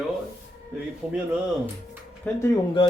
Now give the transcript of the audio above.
여기 보면은 팬트리 공간.